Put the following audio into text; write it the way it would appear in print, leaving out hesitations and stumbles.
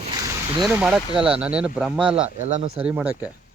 ಇನ್ನೇನು ಮಾಡೋಕ್ಕಾಗಲ್ಲ, ನಾನೇನು ಬ್ರಹ್ಮ ಅಲ್ಲ ಎಲ್ಲನೂ ಸರಿ ಮಾಡೋಕ್ಕೆ.